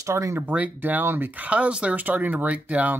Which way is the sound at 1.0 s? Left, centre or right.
Right.